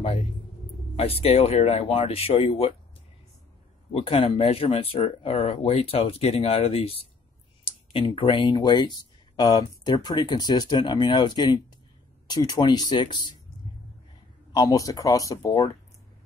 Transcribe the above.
My scale here, and I wanted to show you what kind of measurements or weights I was getting out of these ingrain weights. They're pretty consistent. I mean, I was getting 226 almost across the board.